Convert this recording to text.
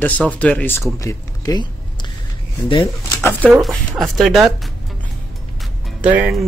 The software is complete. Okay, and then after that, turn